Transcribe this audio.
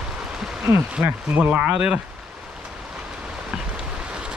ណែមួយឡាទៀត។